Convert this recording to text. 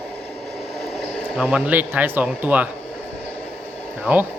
รางวัลเลขท้าย 2 ตัว เอา